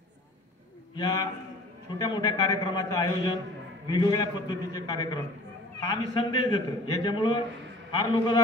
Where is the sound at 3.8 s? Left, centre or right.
Centre.